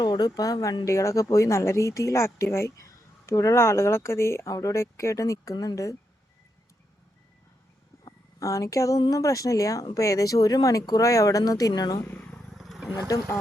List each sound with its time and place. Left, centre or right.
0.0 s speech: left
8.4 s speech: left
12.1 s vehicle: centre
12.5 s vehicle: centre